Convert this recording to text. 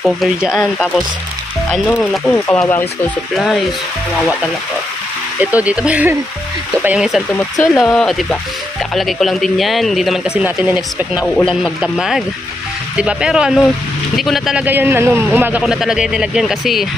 Cover dyan. Tapos, ano, naku, kawawa ang school supplies. Kawawa talaga. Ito, dito pa. Ito pa yung isang tumutulo. O, diba? Kakalagay ko lang din yan. Hindi naman kasi natin in-expect na uulan magdamag. Diba? Pero ano, hindi ko na talaga yan, ano, umaga ko na talaga yan nilagyan kasi.